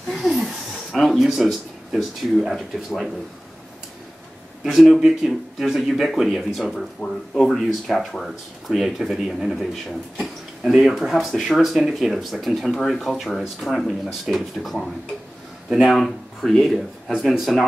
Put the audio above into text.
I don't use those two adjectives lightly. There's a ubiquity of these overused catchwords, creativity and innovation, and they are perhaps the surest indicators that contemporary culture is currently in a state of decline. The noun creative has been synonymous